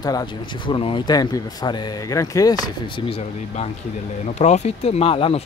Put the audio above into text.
Raggi non ci furono i tempi per fare granché, si misero dei banchi delle no profit, ma l'anno